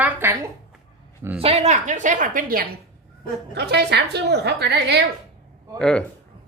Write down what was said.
อมกัน ใส่ลอกยังใส่หอดเป็นเดือน เขาใช้3-4 มื้อเขาก็ได้แล้ว เออ